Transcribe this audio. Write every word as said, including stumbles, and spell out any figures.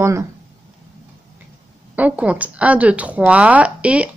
On compte un, deux, trois et